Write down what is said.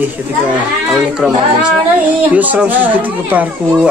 यतिका आउने क्रम आउनेछ। यो श्रम सांस्कृतिक पार्कको।